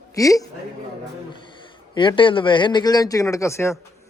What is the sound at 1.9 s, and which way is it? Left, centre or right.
Speech, centre.